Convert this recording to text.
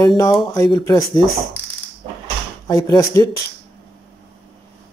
And now I will press this. I pressed it.